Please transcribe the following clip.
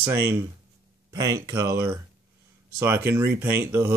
Same paint color, so I can repaint the hood.